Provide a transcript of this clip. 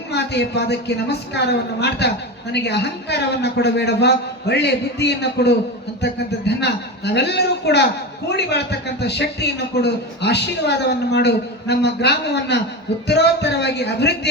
ಮಾತೆಯ ಪಾದಕ್ಕೆ ನಮಸ್ಕಾರವನ್ನು ಮಾಡ್ತಾ, ನನಗೆ ಅಹಂಕಾರವನ್ನ ಕೊಡಬೇಡವ್ವ, ಒಳ್ಳೆಯ ಬುದ್ಧಿಯನ್ನ ಕೊಡು ಅಂತಕ್ಕಂಥದ್ದನ್ನ ನಾವೆಲ್ಲರೂ ಕೂಡ ಕೂಡಿ ಬಾಳ್ತಕ್ಕಂಥ ಶಕ್ತಿಯನ್ನು ಕೊಡು, ಆಶೀರ್ವಾದವನ್ನು ಮಾಡು, ನಮ್ಮ ಗ್ರಾಮವನ್ನ ಉತ್ತರೋತ್ತರವಾಗಿ ಅಭಿವೃದ್ಧಿ.